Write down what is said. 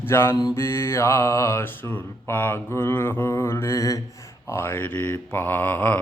জানবি আসল পাগল হলে, আয়রে।